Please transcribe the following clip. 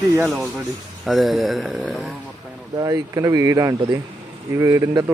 ചെയ്യാലോ ഓൾറെഡി. അതെ അതെ അതെ അതെ. ഇതാ ഇക്കന്റെ വീടാണ് കേട്ടോ. ഈ വീടിന്റെ.